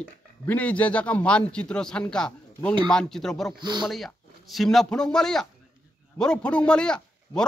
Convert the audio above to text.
Bini je jaga manchitro sanka, bongni manchitro borok phunuk maliya, simna phunuk maliya, borok phunuk maliya.